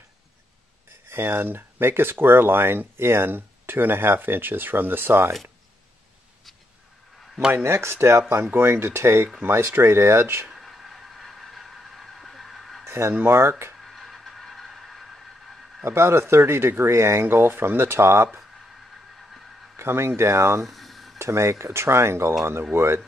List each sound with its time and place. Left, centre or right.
1.0 s speech: right
7.5 s speech: right
8.5 s speech: right
10.5 s a sound: centre
12.2 s vehicle: centre
12.8 s speech: right
13.9 s a sound: centre
15.8 s speech: right
19.8 s speech: right
20.6 s a sound: centre
21.2 s speech: right